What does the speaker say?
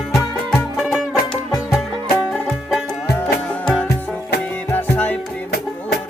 আর সুখের আশায় প্রেম।